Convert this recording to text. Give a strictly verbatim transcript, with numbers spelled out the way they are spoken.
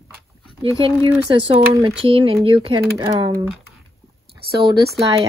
You can use a sewing machine and you can um, sew this line.